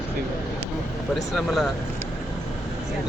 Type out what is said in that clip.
పరిశ్రమల.